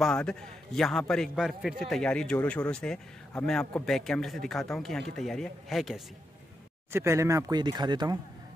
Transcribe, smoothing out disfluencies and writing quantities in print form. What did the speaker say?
बाद यहाँ पर एक बार फिर से तैयारी ज़ोरों शोरों से है। अब मैं आपको बैक कैमरे से दिखाता हूँ कि यहाँ की तैयारी है कैसी। इससे पहले मैं आपको ये दिखा देता हूँ।